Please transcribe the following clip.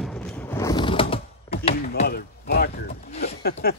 You motherfucker.